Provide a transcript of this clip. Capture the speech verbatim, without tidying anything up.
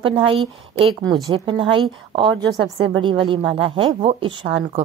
पहनाई, एक मुझे पहनाई और जो सबसे बड़ी वाली माला है वो ईशान को।